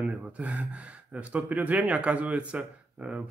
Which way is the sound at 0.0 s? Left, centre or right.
Right.